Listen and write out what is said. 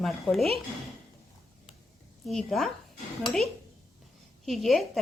ಮಾಡ್ಕೊಳ್ಳಿ. ಈಗ ನೋಡಿ, ಹೀಗೆ.